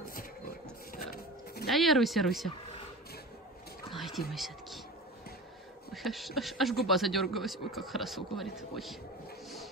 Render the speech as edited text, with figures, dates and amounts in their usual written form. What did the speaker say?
Вот, да. Да, я Руся, Руся. Ой, ты мой сладкий. Ой, аж губа задергалась. Ой, как хорошо говорит. Ой.